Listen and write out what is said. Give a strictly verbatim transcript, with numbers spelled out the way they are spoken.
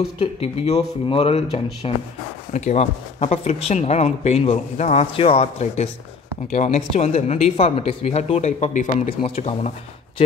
Tibio femoral junction, ஓகேவா? அப்போ ஃப்ரிக்ஷன்னால நமக்கு பெயின் வரும். இதுதான் ஆஸ்டியோ ஆர்த்ரைட்டிஸ், ஓகேவா? நெக்ஸ்ட் வந்து என்ன? Deformities. We have two type of deformities most காமனாக.